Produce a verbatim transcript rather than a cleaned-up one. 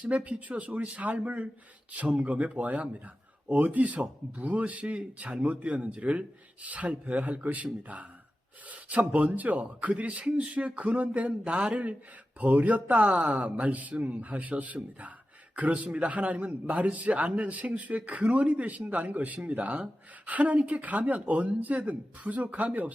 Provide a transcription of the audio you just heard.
말씀에 비추어서 우리 삶을 점검해 보아야 합니다. 어디서 무엇이 잘못되었는지를 살펴야 할 것입니다. 참 먼저 그들이 생수의 근원되는 나를 버렸다 말씀하셨습니다. 그렇습니다. 하나님은 마르지 않는 생수의 근원이 되신다는 것입니다. 하나님께 가면 언제든 부족함이 없.